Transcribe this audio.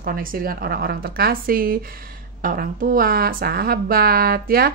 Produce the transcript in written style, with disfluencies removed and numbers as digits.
Koneksi dengan orang-orang terkasih, orang tua, sahabat ya.